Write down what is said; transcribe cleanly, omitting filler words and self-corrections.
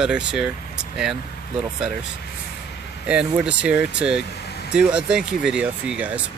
Fedders here and Little Fedders. And we're just here to do a thank you video for you guys.